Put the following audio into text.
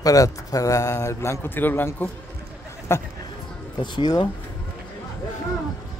Para el blanco, tiro blanco. Está chido.